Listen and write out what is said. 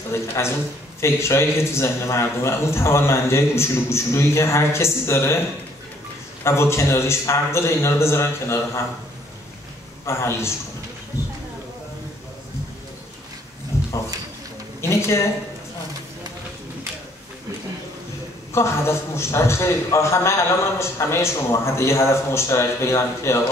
که از اون فکرایی که تو ذهن مردمه، اون توانمندی‌های کوچولو کوچولویی که هر کسی داره و با کناریش فرق داره، اینا رو بذارن کنار هم و حلش کنن. خب. اینه که هدف مشترک خیلی همه الان من همه شما یه هدف مشترک بگیرم که.